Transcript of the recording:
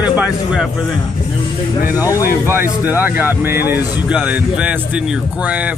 What advice do you have for them? Man, the only advice that I got, man, is you got to invest in your craft.